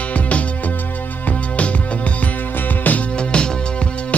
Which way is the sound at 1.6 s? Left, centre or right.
Left.